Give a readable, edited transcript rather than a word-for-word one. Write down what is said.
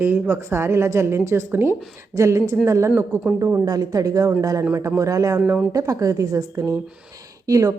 ఒకసారి ఇలా జల్లించేసుకుని జల్లించిందల్లా నొక్కుకుంటూ ఉండాలి, తడిగా ఉండాలన్నమాట. మురాలు ఏమన్నా ఉంటే పక్కకు తీసేసుకుని ఈలోపు.